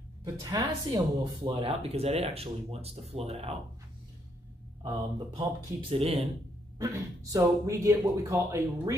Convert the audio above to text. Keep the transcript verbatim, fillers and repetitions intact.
Potassium will flood out because it actually wants to flood out. Um, the pump keeps it in. So we get what we call a